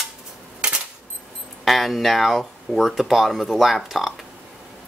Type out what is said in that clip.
And now we're at the bottom of the laptop.